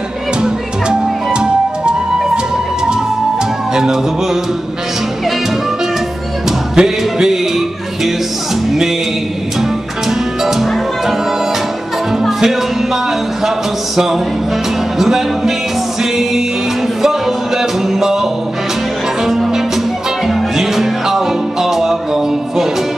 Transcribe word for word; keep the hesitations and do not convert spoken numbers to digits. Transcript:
In other words, baby, kiss me. Fill my heart with song, let me sing forevermore. You are all I long for.